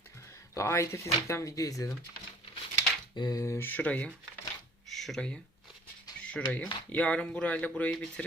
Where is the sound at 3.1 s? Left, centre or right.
Left.